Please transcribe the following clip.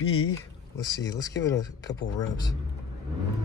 Let's see, let's give it a couple reps.